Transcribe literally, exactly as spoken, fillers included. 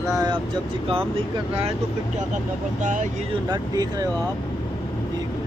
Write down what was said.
रहा है। अब जब ये काम नहीं कर रहा है तो फिर क्या करना पड़ता है, ये जो नट देख रहे हो आप, देख।